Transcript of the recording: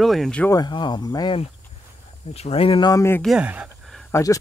Really enjoy. Oh man, it's raining on me again. I just